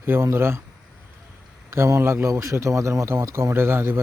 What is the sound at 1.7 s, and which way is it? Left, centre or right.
A man's voice, right.